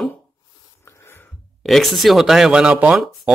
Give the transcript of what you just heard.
XC होता है 1 upon.